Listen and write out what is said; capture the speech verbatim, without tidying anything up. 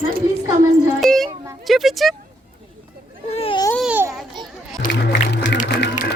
Please come and join. చూపించు.